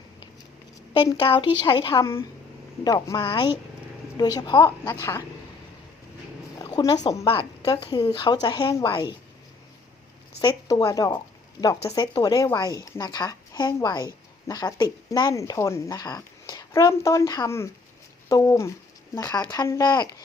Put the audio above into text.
เป็นกาวที่ใช้ทำ ดอกไม้ โดยเฉพาะนะคะ คุณสมบัติก็คือเขาจะแห้งไว เซตตัวดอก ดอกจะเซตตัวได้ไวนะคะ แห้งไวนะคะ ติดแน่นทนนะคะ เริ่มต้นทำ ตูมนะคะ ขั้นแรก